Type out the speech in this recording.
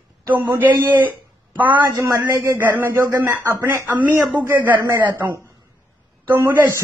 तो मुझे ये 5 मरले के घर में, जो कि मैं अपने अम्मी अब्बू के घर में रहता हूँ, तो मुझे।